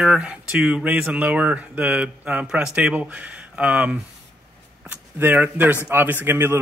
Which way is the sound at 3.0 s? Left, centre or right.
Right.